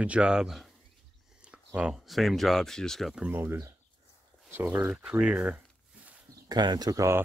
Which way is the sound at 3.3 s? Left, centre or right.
Right.